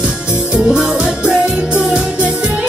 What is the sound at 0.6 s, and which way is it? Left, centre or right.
Music, centre.